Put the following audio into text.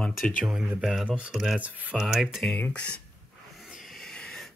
Want to join the battle, so that's 5 tanks.